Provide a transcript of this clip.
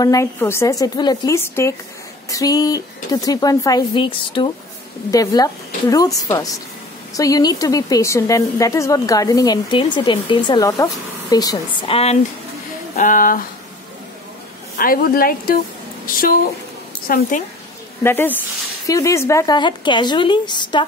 Overnight process. It will at least take 3 to 3.5 weeks to develop roots first. So you need to be patient, and that is what gardening entails. It entails a lot of patience. And I would like to show something. That is, few days back I had casually stuck